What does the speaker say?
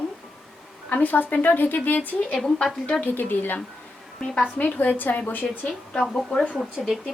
আমি সসপ্যানটাও ঢেকে দিয়েছি এবং পাতিলটাও ঢেকে দিলাম। আমি 5 মিনিট হয়েছে আমি বসিয়েছি, টকবক করে ফুটছে, দেখতে।